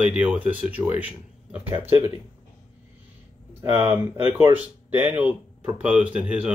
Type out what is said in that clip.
They deal with this situation of captivity. And of course, Daniel proposed in his own